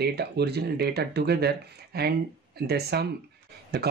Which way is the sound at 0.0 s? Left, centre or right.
Right.